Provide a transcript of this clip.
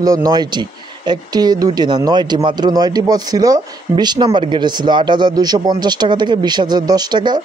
9টি, একটি দুইটি না, 9টি, মাত্র 9টি পদ ছিল। 20 নম্বর গ্রেডে ছিল 8,250 টাকা থেকে 20,010 টাকা।